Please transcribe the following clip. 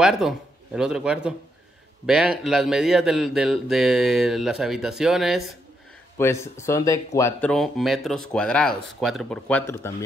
Cuarto, el otro cuarto. Vean las medidas de las habitaciones, pues son de 4 metros cuadrados, 4 por 4 también.